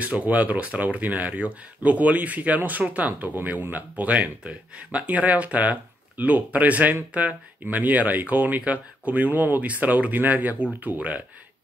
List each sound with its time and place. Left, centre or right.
0.0 s speech: centre